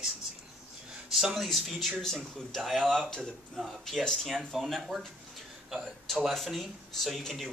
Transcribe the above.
Licensing. Some of these features include dial-out to the PSTN phone network, telephony, so you can do